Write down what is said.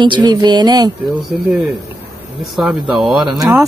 Gente viver, né? Deus, ele sabe da hora, né?